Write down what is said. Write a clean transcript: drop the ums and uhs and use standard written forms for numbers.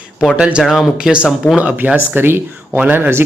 Portal જાણવા મુખ્ય સંપૂર્ણ અભ્યાસ કરી ઓનલાઈન અરજી.